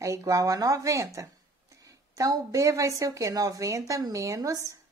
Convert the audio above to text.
É igual a 90. Então, o B vai ser o quê? 90 menos